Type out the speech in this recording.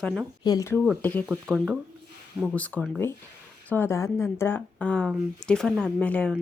ಎಲ್ಲರೂ ಒಟ್ಟಿಗೆ ಕೂತ್ಕೊಂಡು ಮುಗಿಸ್ಕೊಂಡ್ವಿ. ಸೊ ಅದಾದ ನಂತರ ಟಿಫನ್ ಆದಮೇಲೆ.